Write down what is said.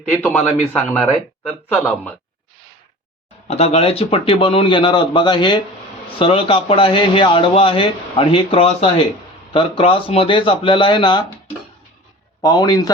ते तुम्हाला मी सांगणार आहे. तर चला मग, आता गळ्याची पट्टी बनवून घेणार आहोत. बघा, हे सरळ कापड आहे, हे आडवं आहे आणि हे क्रॉस आहे. तर क्रॉसमध्येच आपल्याला आहे ना 0.75 इंच.